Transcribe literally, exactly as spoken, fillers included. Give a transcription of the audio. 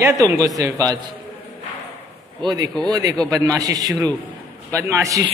क्या तुमको सिर्फ आज? वो देखो वो देखो, बदमाशी शुरू, बदमाशी।